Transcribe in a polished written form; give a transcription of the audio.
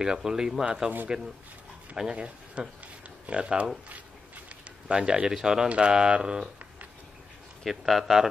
35 atau mungkin banyak ya. Nggak tahu. Belanja aja di sono, ntar kita taruh.